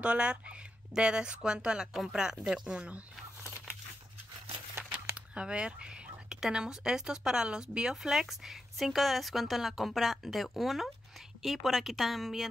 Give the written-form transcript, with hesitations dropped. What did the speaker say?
Dólar de descuento en la compra de uno. A ver, aquí tenemos estos para los Bioflex, 5 de descuento en la compra de uno. Y por aquí también